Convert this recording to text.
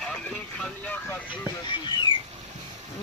अगदी खाली।